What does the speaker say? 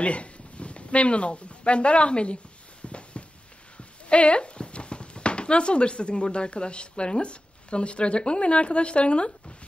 Ali. Memnun oldum. Ben de Rahmeli. Nasıldır sizin burada arkadaşlıklarınız? Tanıştıracak mısın beni arkadaşlarınla?